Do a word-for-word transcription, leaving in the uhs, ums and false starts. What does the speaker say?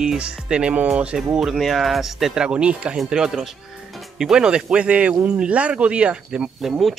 Tenemos eburneas, tetragoniscas, entre otros. Y bueno, después de un largo día, de, de mucho